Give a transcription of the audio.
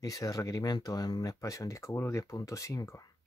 Dice requerimiento en un espacio en disco duro 10.5.